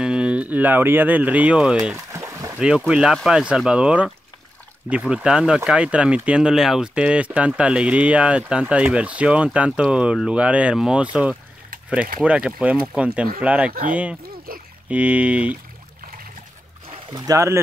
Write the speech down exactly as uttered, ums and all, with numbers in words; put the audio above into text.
La orilla del río, el río Cuilapa, El Salvador, disfrutando acá y transmitiéndoles a ustedes tanta alegría, tanta diversión, tantos lugares hermosos, frescura que podemos contemplar aquí y darles.